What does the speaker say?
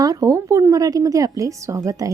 Home food मराठीमध्ये आपले स्वागत आहे.